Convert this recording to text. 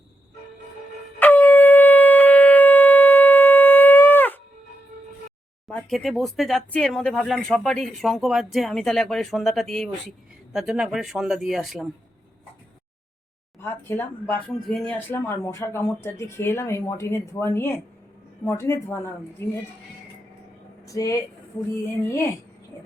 ভাত খেতে বসতে যাচ্ছি, এর মধ্যে ভাবলাম সব বাড়ি শঙ্খ বাজছে, আমি তাহলে একবারে সন্ধ্যাটা দিয়েই বসি, তার জন্য একবারে সন্ধ্যা দিয়ে আসলাম। ভাত খেলাম, বাসন ধুয়ে নিয়ে আসলাম, আর মশার কামড় চারটি খেয়ে এলাম। এই মর্টিনের ধোয়া নিয়ে, মর্টিনের ধোয়া না, ডিমের ট্রে পুড়িয়ে নিয়ে।